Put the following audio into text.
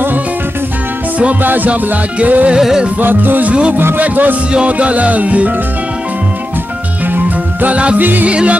Son pas jamais lagué, faut toujours prendre précaution dans la vie. Dans la vie, le